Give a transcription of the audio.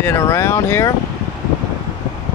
Around here.